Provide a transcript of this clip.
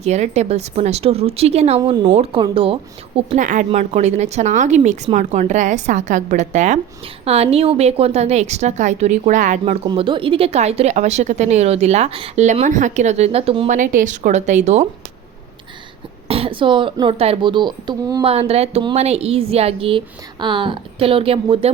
2 table ಸ್ಪೂನಷ್ಟು ರುಚಿಗೆ ನಾವು ನೋಡಿಕೊಂಡು ಉಪ್ಪನ್ನ ಆ್ಯಡ್ ಮಾಡ್ಕೊಂಡು ಇದನ್ನು ಚೆನ್ನಾಗಿ ಮಿಕ್ಸ್ ಮಾಡಿಕೊಂಡ್ರೆ ಸಾಕಾಗ್ಬಿಡುತ್ತೆ. ನೀವು ಬೇಕು ಅಂತಂದರೆ ಎಕ್ಸ್ಟ್ರಾ ಕಾಯಿ ತುರಿ ಕೂಡ ಆ್ಯಡ್ ಮಾಡ್ಕೊಬೋದು. ಇದಕ್ಕೆ ಕಾಯಿ ತುರಿ ಅವಶ್ಯಕತೆಯೇ ಇರೋದಿಲ್ಲ, ಲೆಮನ್ ಹಾಕಿರೋದ್ರಿಂದ ತುಂಬಾ ಟೇಸ್ಟ್ ಕೊಡುತ್ತೆ ಇದು. ಸೊ ನೋಡ್ತಾ ಇರ್ಬೋದು, ತುಂಬ ಅಂದರೆ ತುಂಬಾ ಈಸಿಯಾಗಿ ಕೆಲವ್ರಿಗೆ ಮುದ್ದೆ.